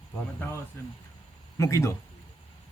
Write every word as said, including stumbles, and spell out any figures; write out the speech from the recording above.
વધાવો છે. મૂકી દો.